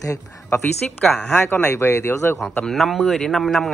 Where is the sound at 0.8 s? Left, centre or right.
Centre.